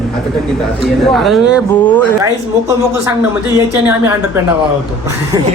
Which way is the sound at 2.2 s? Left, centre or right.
Centre.